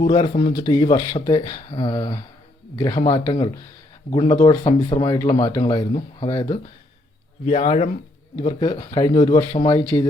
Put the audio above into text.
കൂറുകാരെ സംബന്ധിച്ചിട്ട് ഈ വർഷത്തെ ഗ്രഹമാറ്റങ്ങൾ ഗുണദോഷ സമ്മിശ്രമായിട്ടുള്ള മാറ്റങ്ങളായിരുന്നു. അതായത് വ്യാഴം ഇവർക്ക് കഴിഞ്ഞ ഒരു വർഷമായി ചെയ്തിരുന്ന